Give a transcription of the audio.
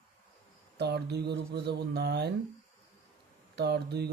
তার দুই ঘর উপরে যাব 9, তার দুই।